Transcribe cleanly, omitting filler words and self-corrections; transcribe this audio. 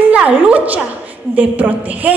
La lucha de proteger.